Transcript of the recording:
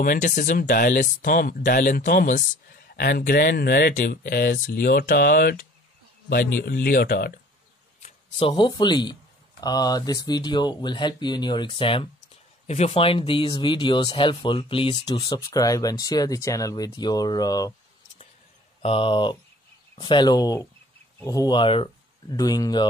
Romanticism, Dylan Thomas, and Grand Narrative as Lyotard by Lyotard. So hopefully this video will help you in your exam. If you find these videos helpful, please do subscribe and share the channel with your fellow who are doing.